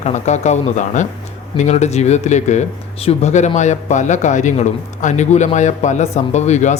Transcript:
കണക്കാക്കാവുന്നതാണ്. നിങ്ങളുടെ ജീവിതത്തിലേക്ക് ശുഭകരമായ പല കാര്യങ്ങളും അനുകൂലമായ പല സംഭവ വികാസ.